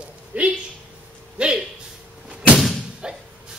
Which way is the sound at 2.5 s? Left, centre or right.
Centre.